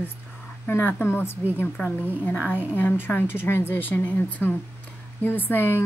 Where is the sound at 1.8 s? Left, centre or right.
Centre.